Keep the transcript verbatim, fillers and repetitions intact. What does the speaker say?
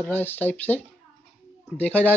रहा है इस टाइप से। देखा जाए।